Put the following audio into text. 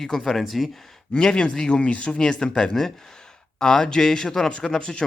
Konferencji. Nie wiem z Ligą Mistrzów, nie jestem pewny. A dzieje się to na przykład na przeciągu.